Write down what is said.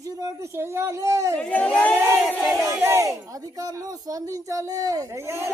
Road చేయాలి, అధికారులు స్పందించాలి.